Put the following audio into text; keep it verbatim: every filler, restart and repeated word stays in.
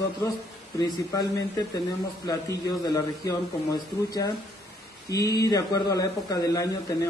Nosotros principalmente tenemos platillos de la región como es trucha y de acuerdo a la época del año tenemos.